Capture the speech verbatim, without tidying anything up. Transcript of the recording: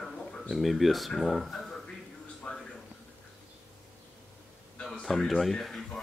And maybe a small thumb drive.